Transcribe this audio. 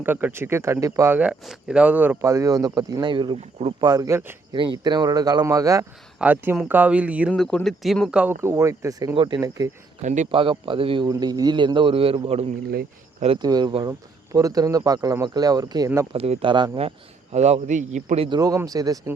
கட்சிக்கு கண்டிப்பாக ஏதாவது ஒரு பதவி வந்து பார்த்திங்கன்னா இவர்களுக்கு கொடுப்பார்கள். ஏன்னா இத்தனை வருட காலமாக அதிமுகவில் இருந்து கொண்டு திமுகவுக்கு உழைத்த செங்கோட்டையனுக்கு கண்டிப்பாக பதவி உண்டு. இதில் எந்த ஒரு வேறுபாடும் இல்லை, கருத்து வேறுபாடும். பொறுத்திருந்து பார்க்கலாம் மக்களே, அவருக்கு என்ன பதவி தராங்க. அதாவது இப்படி துரோகம் செய்த.